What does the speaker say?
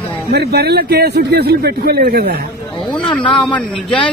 మరి బర్రెలకు ఏ సూట్ కేసులు పెట్టుకోలేదు కదా. అవునన్నా, మన నిజాయితీ.